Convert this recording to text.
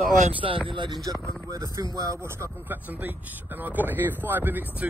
I am standing, ladies and gentlemen, where the fin whale washed up on Clacton Beach, and I got here 5 minutes to